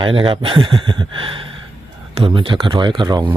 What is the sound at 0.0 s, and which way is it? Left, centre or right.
Speech, right.